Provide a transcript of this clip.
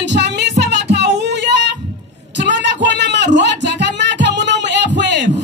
Chamisa vakauya, tinoda kuona marodhi akanaka muno muEpworth.